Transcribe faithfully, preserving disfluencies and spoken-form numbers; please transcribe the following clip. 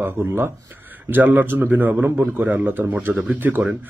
যে আল্লাহর জন্য বিনয় অবলম্বন করে আল্লাহ তার মর্যাদা বৃদ্ধি করেন।